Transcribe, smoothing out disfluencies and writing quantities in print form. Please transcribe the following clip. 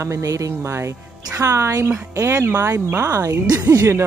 Dominating my time and my mind.